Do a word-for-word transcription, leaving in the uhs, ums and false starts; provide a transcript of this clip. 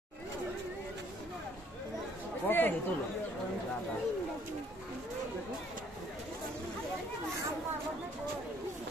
কত দিত?